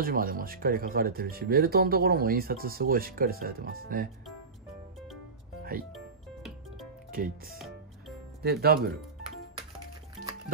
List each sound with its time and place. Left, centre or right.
0.0 s speech: right
5.9 s music: centre
7.1 s speech: right